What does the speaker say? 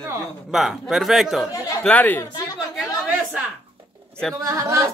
Va, perfecto. Clary. Sí, porque él no besa.